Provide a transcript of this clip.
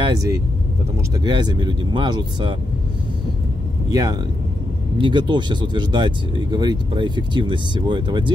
Грязей, потому что грязями люди мажутся. Я не готов сейчас утверждать и говорить про эффективность всего этого дела.